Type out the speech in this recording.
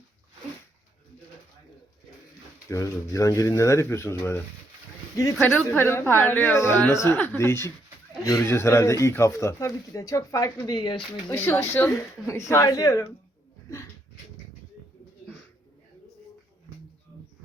Gördüm. Dilan Gelin neler yapıyorsunuz böyle? Parıl parıl parlıyor bu arada. Sizi nasıl değişik göreceğiz herhalde ilk hafta. Tabii ki de çok farklı bir yarışmacıyım ben. Işıl ışıl. Parlıyorum.